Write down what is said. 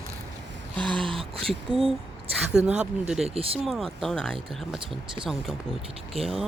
아, 그리고 작은 화분들에게 심어놨던 아이들 한번 전체 전경 보여드릴게요.